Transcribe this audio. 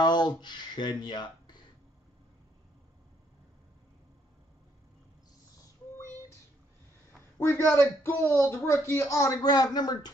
Galchenyuk. Sweet. We've got a gold rookie autograph number